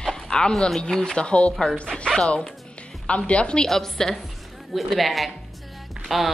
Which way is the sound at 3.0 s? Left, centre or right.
Left.